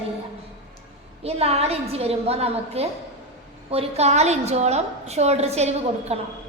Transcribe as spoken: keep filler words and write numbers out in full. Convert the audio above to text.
ഈ നാലിഞ്ച് വരുമ്പോൾ നമുക്ക് ഒരു കാലിഞ്ചോളം ഷോൾഡർ ചെരിവ് കൊടുക്കണം.